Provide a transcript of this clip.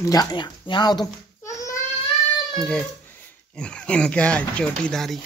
यहाँ आओ तुम। ये इनका चोटी दाढ़ी।